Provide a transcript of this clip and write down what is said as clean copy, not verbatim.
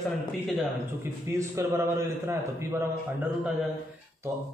P के जगह में, चूंकि पी स्क्वायर बराबर इतना है तो पी बराबर अंडर रूट आ जाएगा, तो।